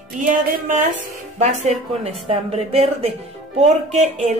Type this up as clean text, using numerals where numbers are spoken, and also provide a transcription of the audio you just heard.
Y además va a ser con estambre verde, porque el